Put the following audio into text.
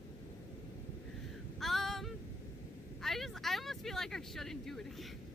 I almost feel like I shouldn't do it again.